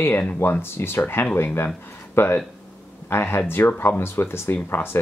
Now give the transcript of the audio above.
In once you start handling them, but I had zero problems with the sleeving process.